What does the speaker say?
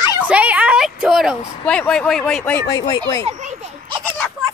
Say I like turtles. Wait, wait, wait, wait, wait, wait, wait, wait. It is the 4th.